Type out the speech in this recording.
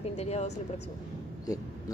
Carpintería 2 el próximo. Sí.